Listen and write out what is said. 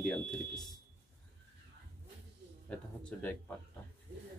Indian three piece. এটা হচ্ছে back পার্টটা।